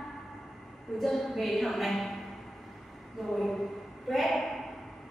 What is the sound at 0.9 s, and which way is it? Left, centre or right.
A woman's voice, centre.